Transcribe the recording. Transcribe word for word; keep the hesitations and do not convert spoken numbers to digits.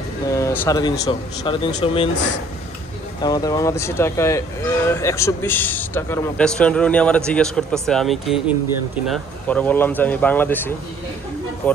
সাড়ে তিনশো, সাড়ে তিনশো মিনস আমাদের বাংলাদেশি টাকায় একশো বিশ টাকার মতো। রেস্টুরেন্টের উনি আমার জিজ্ঞেস করতেছে আমি কি ইন্ডিয়ান কিনা, পরে বললাম যে আমি বাংলাদেশি। পরে।